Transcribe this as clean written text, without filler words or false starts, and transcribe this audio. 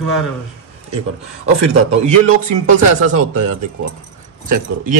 एक बार और फिर बताता हूँ। ये लॉक सिंपल सा ऐसा सा होता है यार, देखो आप चेक करो। ये।